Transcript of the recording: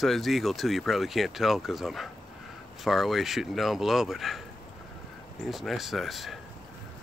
Size eagle too. You probably can't tell because I'm far away shooting down below, but he's nice size.